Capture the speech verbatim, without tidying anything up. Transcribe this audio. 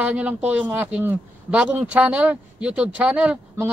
Nyo lang po yung aking bagong channel, YouTube channel, mga.